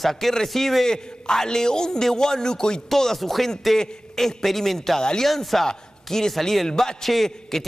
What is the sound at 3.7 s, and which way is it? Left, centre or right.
A man's voice, centre.